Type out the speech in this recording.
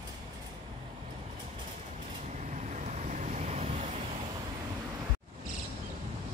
(no speech)